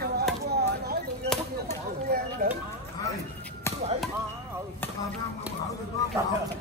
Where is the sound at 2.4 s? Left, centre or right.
Right.